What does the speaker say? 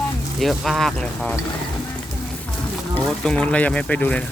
เยอะมากเลยครับ โอ้ตรงนู้นเรายังไม่ไปดูเลยนะ